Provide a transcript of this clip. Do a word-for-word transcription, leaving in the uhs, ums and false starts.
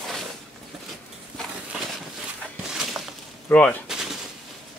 Right.